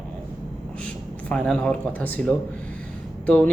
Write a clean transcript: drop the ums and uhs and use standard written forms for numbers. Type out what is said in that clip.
Final হওয়ার কথা ছিল। তো উনি।